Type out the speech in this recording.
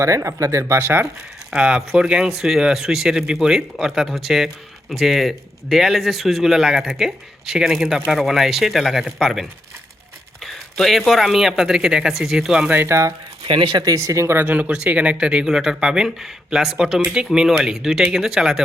পারেন আপনাদের বাসার ফোর গ্যাং সুইচের বিপরীত, অর্থাৎ হচ্ছে যে দেয়ালে যে সুইচগুলো লাগা থাকে সেখানে কিন্তু আপনারা অনায়াসে এটা লাগাতে পারবেন। তো এরপর আমি আপনাদেরকে দেখাচ্ছি, যেহেতু আমরা এটা ফ্যানের সাথে সেটিং করার জন্য করছি, এখানে একটা রেগুলেটর পাবেন, plus automatic manually দুইটাই কিন্তু চালাতে।